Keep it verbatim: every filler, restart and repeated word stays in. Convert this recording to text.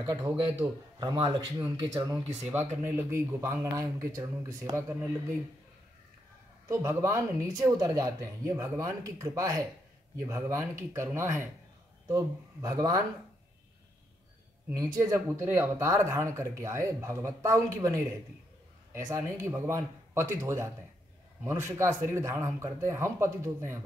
प्रकट हो गए तो रमा लक्ष्मी उनके चरणों की सेवा करने लग गई, गोपांगनाएं उनके चरणों की सेवा करने लग गई। तो भगवान नीचे उतर जाते हैं। ये भगवान की कृपा है, ये भगवान की करुणा है। तो भगवान नीचे जब उतरे, अवतार धारण करके आए, भगवत्ता उनकी बनी रहती। ऐसा नहीं कि भगवान पतित हो जाते हैं। मनुष्य का शरीर धारण हम करते हैं, हम पतित होते हैं।